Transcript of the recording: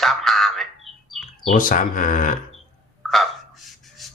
35 ไหม โอ้ 35 ครับ